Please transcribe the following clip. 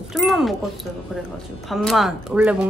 좀만 먹었어요. 그래가지고 반만 원래.